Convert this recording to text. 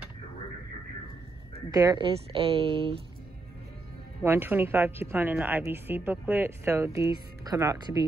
There is a 125 coupon in the IVC booklet, so these come out to be